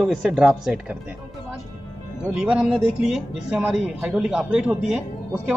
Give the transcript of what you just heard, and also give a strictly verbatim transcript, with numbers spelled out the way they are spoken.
लोग इससे draft set करते हैं। उसके बाद जो लीवर हमने देख लिए जिससे हमारी हाइड्रोलिक ऑपरेट होती है, उसके बाद।